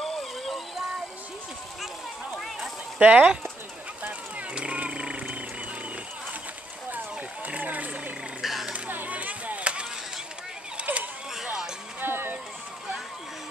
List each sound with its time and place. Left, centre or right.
0.0 s music: centre
3.0 s speech: right
4.6 s a sound: right
6.9 s wild animals: right
8.4 s frog: centre
8.7 s chop: right
10.8 s a sound: right
11.4 s music: centre
12.0 s a sound: right